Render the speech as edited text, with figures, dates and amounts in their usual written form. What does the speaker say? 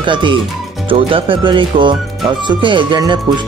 थी। 14 फरवरी को अशु के एजेंट ने पुष्टि।